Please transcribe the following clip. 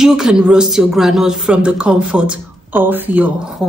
You can roast your groundnut from the comfort of your home.